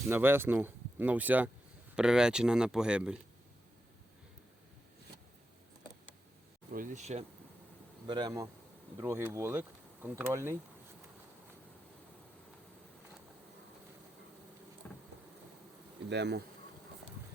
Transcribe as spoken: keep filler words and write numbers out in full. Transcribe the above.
На весну вона вся приречена на погибель. Друзі, ще беремо другий вулик контрольний. Йдемо.